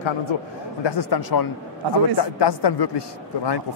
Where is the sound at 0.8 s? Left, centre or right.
Left.